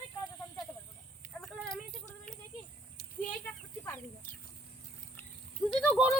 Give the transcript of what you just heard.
কাজ আছে, আমি যেতে পারবো না। আমি বললাম আমি এসে করে দেবো, দেখি তুই এই কাজ করতে পারবি না। তুই তো গরু।